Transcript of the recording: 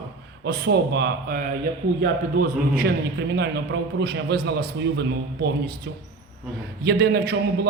Особа, яку я підозрюю в вчиненні кримінального правопорушення, визнала свою вину повністю. Єдине, в чому була